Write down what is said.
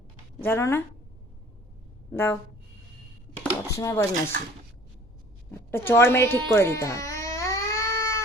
জানো না? দাও, সবসময় বদমাশি, একটা চড় মেরে ঠিক করে দিতে হয়।